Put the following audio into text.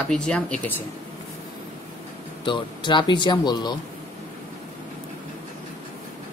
Trapezium এঁকেছে। তো trapezium বলল।